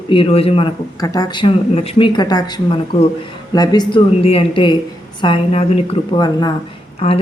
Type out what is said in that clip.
ఈరోజు మనకు కటాక్షం, లక్ష్మీ కటాక్షం మనకు లభిస్తూ ఉంది అంటే సాయినాథుని కృప వలన.